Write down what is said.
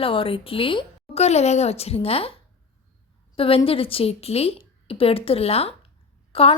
ஒரு இட்லி குக்கரில் வேக வச்சுருங்க. இப்போ வெந்துடுச்சு இட்லி. இப்போ எடுத்துடலாம்.